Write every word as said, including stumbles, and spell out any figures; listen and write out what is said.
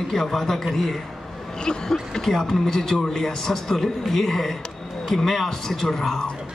कि आप वादा करिए कि आपने मुझे जोड़ लिया। सच तो ये है कि मैं आपसे जुड़ रहा हूँ।